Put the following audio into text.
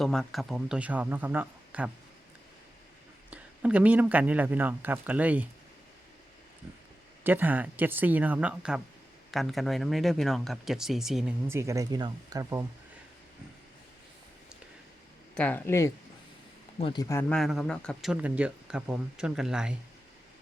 ตัวมักครับผมตัวชอบเนาะครับเนาะครับ มันก็มีน้ำกันอยู่แหละพี่น้องครับก็เลย75 74เนาะครับเนาะครับกันกันไว้น้ำในเด้อพี่น้องครับ7441สี่ก็ได้พี่น้องครับผม กะเลข งวดที่ผ่านมาเนาะครับเนาะครับชนกันเยอะครับผมชนกันหลาย